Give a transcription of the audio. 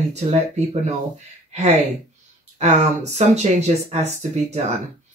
To let people know, hey, some changes has to be done.